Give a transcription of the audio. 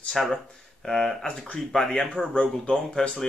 Terror. As decreed by the Emperor, Rogal Dorn personally